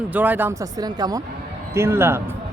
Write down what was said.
জোড়ায় দাম চাচ্ছিলেন কেমন? 3 লাখ।